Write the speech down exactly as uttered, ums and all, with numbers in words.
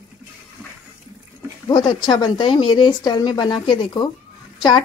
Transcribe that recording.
बहुत अच्छा बनता है। मेरे स्टाइल में बना के देखो। चाट।